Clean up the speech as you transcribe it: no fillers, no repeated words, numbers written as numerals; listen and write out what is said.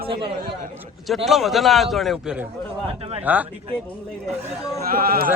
કેટલો વજન આવ્યો જોણે ઉપર એમ. હા.